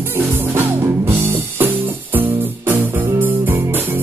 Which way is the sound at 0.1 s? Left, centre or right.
Right.